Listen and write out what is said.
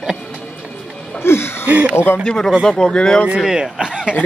Ukamjibu toka zako kuogelea au sio? Kuogelea.